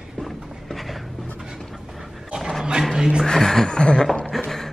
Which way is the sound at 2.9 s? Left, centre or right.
Centre.